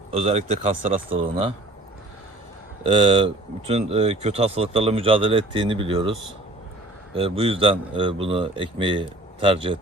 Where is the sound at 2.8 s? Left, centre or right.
Centre.